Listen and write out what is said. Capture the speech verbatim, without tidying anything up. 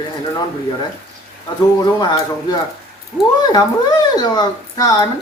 ให้เรานอนผู้เดียวได้ เราโทรโทรมาหาสองเทื่อโอ้ยทำเอ้ยเราว่าถ้ามัน